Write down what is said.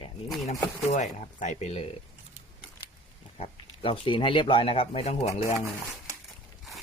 อันนี้มีน้ำพริกด้วยนะครับ ใส่ไปเลย นะครับ เราซีนให้เรียบร้อยนะครับ ไม่ต้องห่วงเรื่อง